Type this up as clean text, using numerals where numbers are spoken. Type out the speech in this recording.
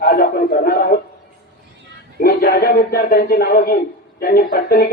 आज आपण करणार आहोत. मी ज्या ज्या विद्यार्थ्यांची नावं घेईन त्यांनी पटकन.